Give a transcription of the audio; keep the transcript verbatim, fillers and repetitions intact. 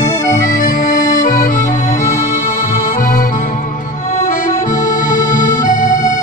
(no speech)